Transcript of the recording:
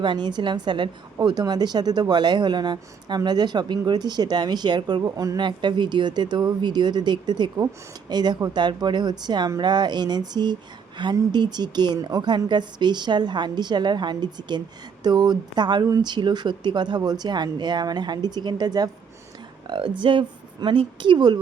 বানিয়েছিলাম স্যালাড। ও তোমাদের সাথে তো বলাই হলো না, আমরা যা শপিং করেছি সেটা আমি শেয়ার করব অন্য একটা ভিডিওতে, তো ভিডিওতে দেখতে থেকো। এই দেখো, তারপরে হচ্ছে আমরা এনেছি হান্ডি চিকেন, ওখানকার স্পেশাল হান্ডিশালার হান্ডি চিকেন। তো দারুণ ছিল, সত্যি কথা বলছি। মানে হান্ডি চিকেনটা যা যে মানে কী বলবো।